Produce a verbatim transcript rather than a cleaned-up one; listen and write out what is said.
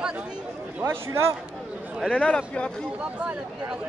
Ouais, je suis là. Elle est là, la piraterie. On va pas à la piraterie.